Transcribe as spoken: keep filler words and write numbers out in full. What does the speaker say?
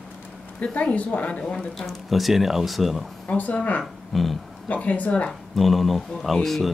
The tongue is what ah? That one, the tongue. Don't see any ulcer, no? Ulcer, huh? Mm. Not cancer lah. No, no, no. Okay. Ulcer.